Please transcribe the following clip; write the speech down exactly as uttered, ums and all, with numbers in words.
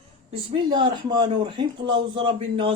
Bismillahirrahmanirrahim. Kul euzu birabbin nas.